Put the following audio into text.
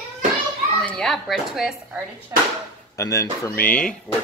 And then, yeah, bread twist, artichoke. And then for me, we're